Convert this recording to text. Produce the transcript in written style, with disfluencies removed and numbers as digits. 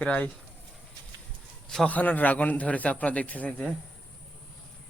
প্রায় 6খানা ড্রাগন ধরেছে, আপনারা দেখতেছেন যে।